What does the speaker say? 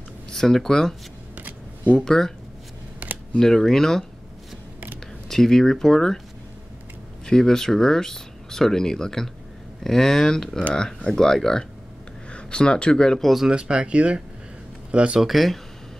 Cyndaquil, Wooper, Nidorino, TV Reporter, Phoebus Reverse, sort of neat looking, and a Gligar. So not too great of pulls in this pack either, but that's okay.